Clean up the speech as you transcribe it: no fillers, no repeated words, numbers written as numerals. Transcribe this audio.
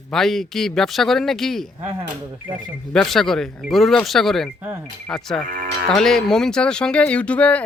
ভাই কি ব্যবসা করেন নাকি? হ্যাঁ হ্যাঁ, আমরা ব্যবসা করে, গরুর ব্যবসা করেন। হ্যাঁ হ্যাঁ। আচ্ছা, তাহলে মমিন চাচার সঙ্গে ইউটিউবে।